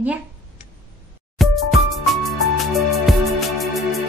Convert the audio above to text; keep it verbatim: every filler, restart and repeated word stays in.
Nhé.